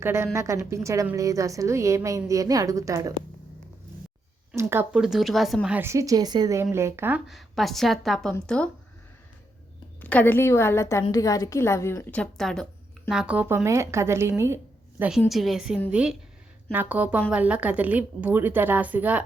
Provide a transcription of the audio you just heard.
ఎక్కడన్నా కనిపించడం లేదు, అసలు ఏమైంది అని అడుగుతాడు. ఇంకప్పుడు దుర్వాస మహర్షి చేసేదేం లేక పశ్చాత్తాపంతో కదలి వాళ్ళ తండ్రి గారికి ఇలా చెప్తాడు. నా కోపమే కదలిని దహించి వేసింది, నా కోపం వల్ల కదలి బూడిద రాశిగా.